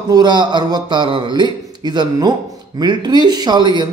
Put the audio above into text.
1966ರಲ್ಲಿ ಇದನ್ನು ಮಿಲಿಟರಿ ಶಾಲೆ.